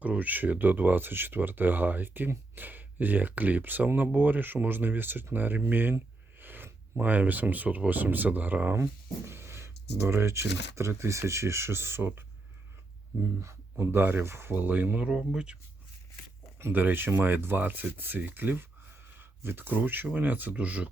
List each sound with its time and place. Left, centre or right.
0.0 s speech: right
6.4 s a sound: right
6.9 s speech: right
8.7 s speech: right
13.4 s speech: right
14.5 s speech: right
15.0 s speech: centre
16.6 s speech: right